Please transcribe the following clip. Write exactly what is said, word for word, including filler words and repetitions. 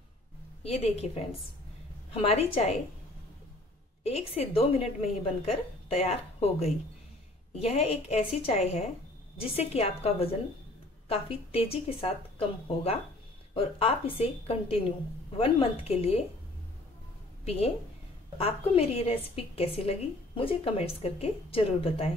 ये देखिए फ्रेंड्स, हमारी चाय एक से दो मिनट में ही बनकर तैयार हो गई। यह एक ऐसी चाय है जिससे कि आपका वजन काफ़ी तेज़ी के साथ कम होगा और आप इसे continue one month के लिए पिएं। आपको मेरी ये रेसिपी कैसी लगी मुझे कमेंट्स करके ज़रूर बताएं।